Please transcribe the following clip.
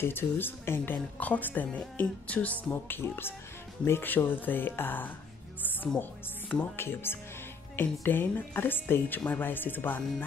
Potatoes and then cut them into small cubes. Make sure they are small, small cubes. And then at this stage, my rice is about